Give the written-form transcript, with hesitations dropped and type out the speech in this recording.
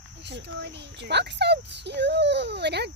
Story. Frog's so cute.